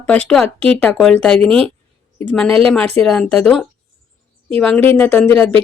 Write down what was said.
First ಅಕ್ಕಿ ಹಿಟ್ಟು ಹಾಕೊಳ್ತಾ ಇದ್ದೀನಿ. ಇದು ಮನೆಯಲ್ಲೇ ಮಾಡಿಸಿರೋ ಅಂಥದ್ದು. ನೀವು ಅಂಗಡಿಯಿಂದ ತಂದಿರೋದು.